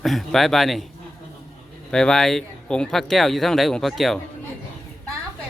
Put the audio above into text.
ไปบ้านนี่ ไปไหว้องค์พระแก้วอยู่ทางไหนองค์พระแก้ว ตาไป